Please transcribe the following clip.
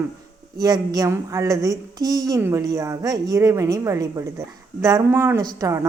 யக்ஞம் அல்லது தீயின் வழியாக இறைவனை வழிபடுதல். தர்மானுஷ்டானம்.